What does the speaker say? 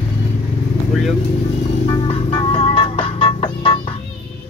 Volume.